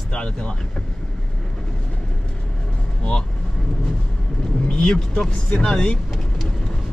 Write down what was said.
Estrada até lá. Ó. Meu, que top cenário, hein?